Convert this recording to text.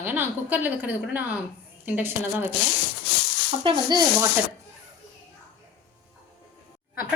நான் குக்கரில் வைக்கிறது கூட நான் இண்டக்ஷனில் தான் வைக்கிறேன். அப்புறம் வந்து வாட்டர். அப்புறம்.